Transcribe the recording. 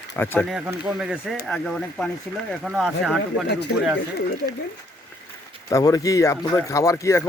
আচ্ছা। পানি এখন কমে গেছে, আগে অনেক পানি ছিল, এখনো আছে, হাঁটু পানির উপরে আছে। তারপরে কি আপনাদের খাবার কি এখন?